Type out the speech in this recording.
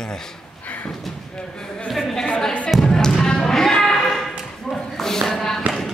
ね。